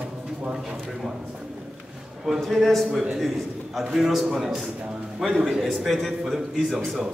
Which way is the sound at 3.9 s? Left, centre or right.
Centre.